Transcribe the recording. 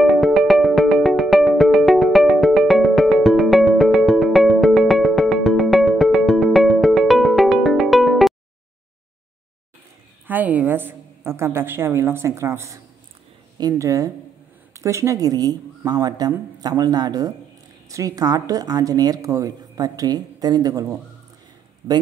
Hi viewers, welcome to Akshaya Vlogs and Crafts. இன்று கிருஷ்ணகிரி மாவட்டம், தமிழ்நாடு, ஸ்ரீ காட்டு ஆஞ்சநேயர் கோவில் பற்றி தெரிந்து கொள்வோம்.